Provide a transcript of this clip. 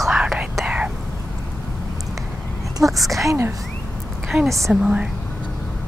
Cloud right there. It looks kind of similar.